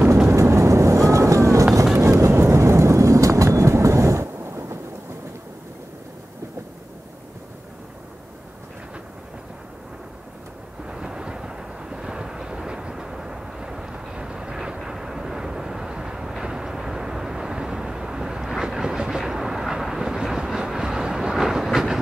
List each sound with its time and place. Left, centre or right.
0.4 s vehicle: right
2.0 s train: right
10.9 s vehicle: centre